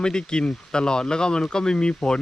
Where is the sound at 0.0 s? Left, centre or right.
Left.